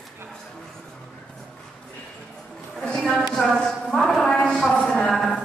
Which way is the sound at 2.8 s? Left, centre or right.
Centre.